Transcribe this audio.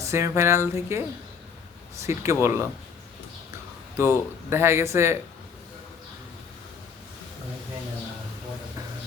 Semifinal থেকে ছিটকে পড়লো। তো দেখা গেছে।